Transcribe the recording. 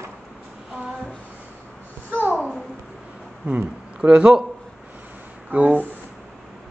So. 그래서 요.